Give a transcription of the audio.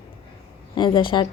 এই যে শাক।